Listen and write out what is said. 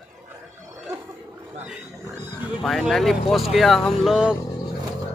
Finally पहुंच गया हम लोग।